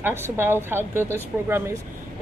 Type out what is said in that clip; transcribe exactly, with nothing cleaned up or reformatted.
Asked about how good this program is.